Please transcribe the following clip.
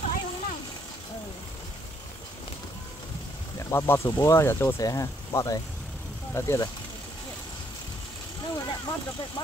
អ្នកបត់បត់ស្រួលយ៉ាចូលស្រែហាបត់អីទៅទៀតហ៎ នៅអ្នកបត់ទៅពេលបត់។